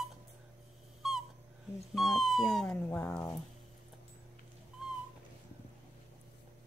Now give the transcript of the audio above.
He's not feeling well.